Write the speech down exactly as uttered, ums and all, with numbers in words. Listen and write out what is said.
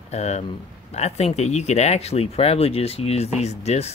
Um, I think that you could actually probably just use these discs.